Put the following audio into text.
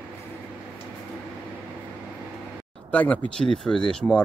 Tegnapi chilifőzés.